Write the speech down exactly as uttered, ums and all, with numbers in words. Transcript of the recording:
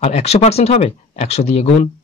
আর একশো পার্সেন্ট হবে একশো দিয়ে গুণ।